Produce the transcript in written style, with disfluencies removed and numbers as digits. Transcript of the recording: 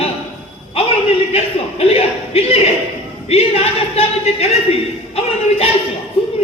ಅವಳನ್ನು ಇಲ್ಲಿ ಕರೆಸುವ. ಎಲ್ಲಿಗೆ? ಇಲ್ಲಿಗೆ, ಈ ರಾಜಸ್ಥಾನಕ್ಕೆ ಕರೆಸಿ ಅವಳನ್ನು ವಿಚಾರಿಸುವ. ಸುಮ್ಮನೆ.